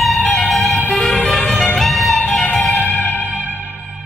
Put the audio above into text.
(no speech)